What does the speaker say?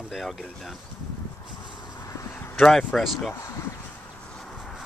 Someday I'll get it done. Dry fresco.